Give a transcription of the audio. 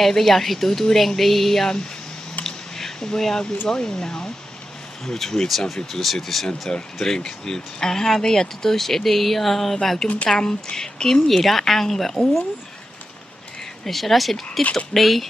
Bây giờ thì tụi tôi đang đi where are we going now? To eat something to the city center, drink, eat. À ha, bây giờ tụi tôi sẽ đi vào trung tâm kiếm gì đó ăn và uống. Rồi sau đó sẽ tiếp tục đi.